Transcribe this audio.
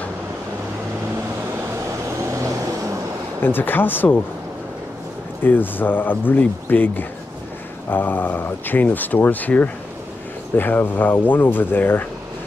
And Takasu is a really big chain of stores here. They have one over there.